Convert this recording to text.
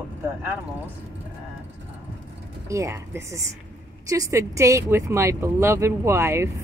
The animals. And, Yeah, this is just a date with my beloved wife.